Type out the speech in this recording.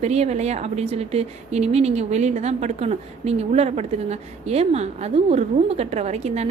பெரிய வேலையா அப்படின்னு சொல்லிட்டு இனிமேல் நீங்கள் வெளியில தான் படுக்கணும், நீங்கள் உள்ளார படுத்துக்கோங்க. ஏம்மா அதுவும் ஒரு ரூம்பு கட்டுற வரைக்கும் தானே.